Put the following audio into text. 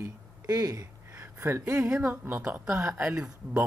A. فال A هنا نطقتها ألف ضم.